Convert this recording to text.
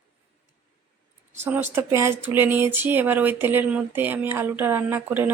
সমস্ত পেঁয়াজ তুলে নিয়েছি। এবার ওই তেলের মধ্যে আমি আলুটা রান্না করে নেব।